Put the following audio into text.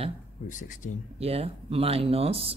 Root 16. Yeah, minus.